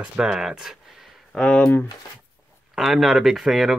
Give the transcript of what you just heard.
bats. I'm not a big fan of